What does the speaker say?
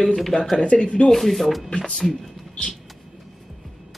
Open that card. I said, if you don't open it, I will beat you.